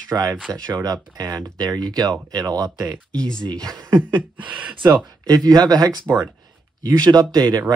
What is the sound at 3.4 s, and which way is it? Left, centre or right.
Speech, right.